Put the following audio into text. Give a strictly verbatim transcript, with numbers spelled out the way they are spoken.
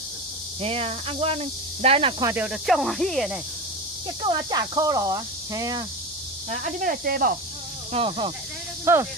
嘿啊，啊我呢来若看著就足欢喜的呢，结果啊，食苦路啊，嘿啊，啊啊你欲来坐无？好好，好。